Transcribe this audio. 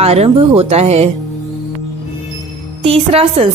आरंभ होता है। तीसरा।